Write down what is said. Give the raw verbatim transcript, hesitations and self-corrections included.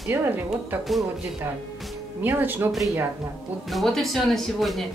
Сделали вот такую вот деталь. Мелочь, но приятно. Ну вот и все на сегодня.